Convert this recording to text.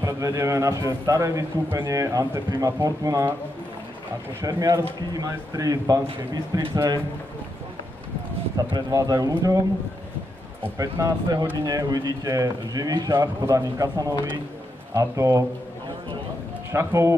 Predvedieme naše staré vystúpenie Anteprima Fortuna ako šermiarskí majstri z Banskej Bystrice sa predvádzajú ľuďom. O 15. hodine uvidíte živý šach podaní Kasanovi, a to šachovú.